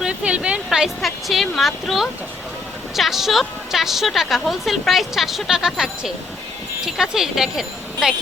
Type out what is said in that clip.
করে ফেলবেন। প্রাইস থাকছে মাত্র 400 টাকা, হোলসেল প্রাইস 400 টাকা থাকছে। ঠিক আছে, এই দেখেন।